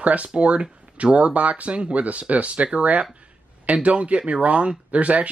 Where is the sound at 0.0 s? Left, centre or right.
Right.